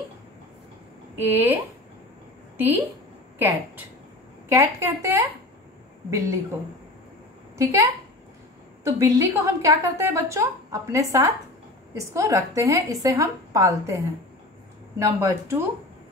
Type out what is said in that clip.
CAT cat. Cat कहते हैं बिल्ली को, ठीक है। तो बिल्ली को हम क्या करते हैं बच्चों, अपने साथ इसको रखते हैं, इसे हम पालते हैं। Number 2।